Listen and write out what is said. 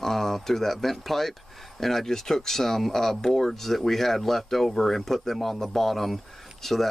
through that vent pipe, and I just took some boards that we had left over and put them on the bottom so that